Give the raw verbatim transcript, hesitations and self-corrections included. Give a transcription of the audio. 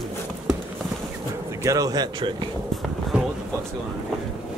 The ghetto hat trick. I don't know what the fuck's going on here.